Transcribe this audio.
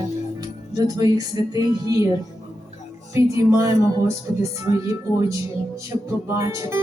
До Твоїх святих гір. Підіймаємо, Господи, свої очі, щоб побачити.